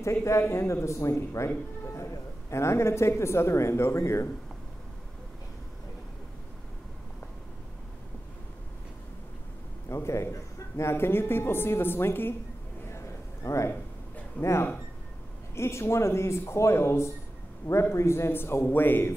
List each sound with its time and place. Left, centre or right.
0.0 s a woman's voice: left
9.8 s speech: left
12.8 s a sound: left
14.4 s speech: left